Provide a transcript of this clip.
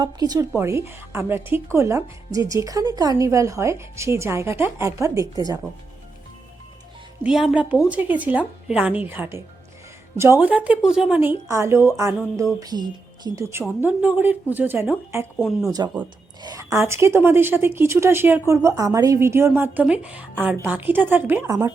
সব কিছুর পরেই আমরা ঠিক করলাম যে যেখানে কার্নিভাল হয় সেই জায়গাটা একবার দেখতে যাব। দিয়ে আমরা পৌঁছে গেছিলাম রানীর ঘাটে। জগদ্ধাত্রী পুজো মানেই আলো, আনন্দ, ভিড়, কিন্তু চন্দননগরের পুজো যেন এক অন্য জগৎ। আজকে তোমাদের সাথে কিছুটা শেয়ার করব আমার এই ভিডিওর মাধ্যমে, আর বাকিটা থাকবে আমার।